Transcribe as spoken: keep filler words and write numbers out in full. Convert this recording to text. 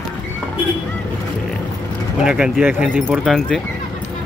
Este, una cantidad de gente importante.